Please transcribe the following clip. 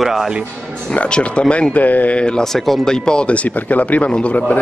Ma certamente la seconda ipotesi, perché la prima non dovrebbe